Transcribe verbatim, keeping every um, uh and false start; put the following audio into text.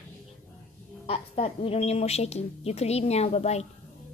Uh, stop, we don't need more shaking. You can leave now, bye-bye.